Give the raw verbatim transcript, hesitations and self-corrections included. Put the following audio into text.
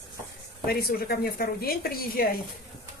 Лариса уже ко мне второй день приезжает.